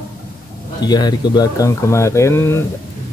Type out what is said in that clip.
3 hari ke belakang kemarin.